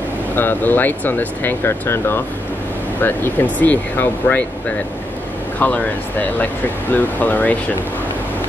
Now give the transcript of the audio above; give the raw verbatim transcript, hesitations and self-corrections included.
Uh, the lights on this tank are turned off, but you can see how bright that color is, the electric blue coloration.